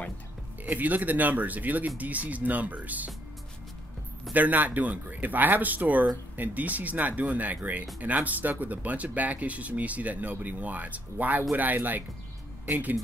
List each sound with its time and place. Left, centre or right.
0.7 s speech: right
4.3 s speech: right